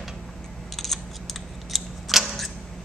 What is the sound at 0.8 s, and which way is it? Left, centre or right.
Scissors, centre.